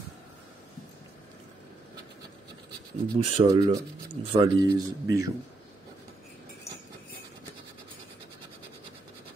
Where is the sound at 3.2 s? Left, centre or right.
Right.